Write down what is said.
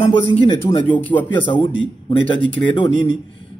Mambo zingine tu unajua ukiwa pia Saudi unahitaji credo nini.